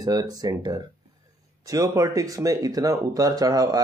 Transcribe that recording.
Research centre. Geopolitics में इतना उतार चढ़ाव आ।